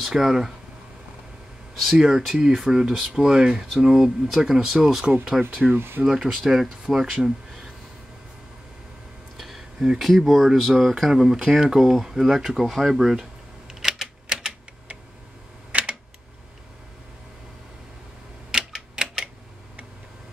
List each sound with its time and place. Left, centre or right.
0.0 s speech: centre
2.0 s speech: centre
5.0 s speech: right
5.8 s speech: right
6.0 s speech: centre
6.3 s speech: centre
9.4 s a sound: centre
9.9 s speech: centre
12.9 s typing: centre
19.0 s a sound: centre